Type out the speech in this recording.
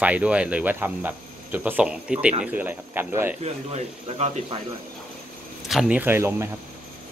ไฟด้วยหรือว่าทำแบบจุดประสงค์ที่ติดนี่คืออะไรครับกันด้วย เครื่องด้วยแล้วก็ติดไฟด้วย คันนี้เคยล้มไหมครับ?